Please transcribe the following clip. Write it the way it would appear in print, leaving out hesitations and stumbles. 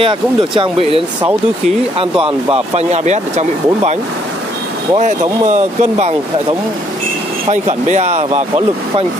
Xe cũng được trang bị đến 6 túi khí an toàn và phanh ABS được trang bị 4 bánh. Có hệ thống cân bằng, hệ thống phanh khẩn BA và có lực phanh.